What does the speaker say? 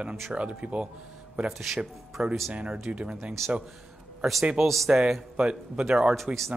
I'm sure other people would have to ship produce in or do different things. So our staples stay, but there are tweaks.